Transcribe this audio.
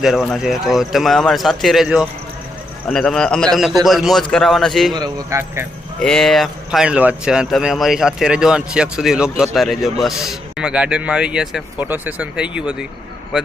ગુજારવાના છે. તો તમે અમારી સાથે રહેજો અને અમે તમને ખૂબ જ મોજ કરાવવાના છીએ, એ ફાઇનલ વાત છે. અને તમે અમારી સાથે રહેજો અને છેક સુધી લોક જોતા રહેજો બસ. અમે ગાર્ડનમાં આવી ગયા છે, ફોટો સેશન થઈ ગયું બધું.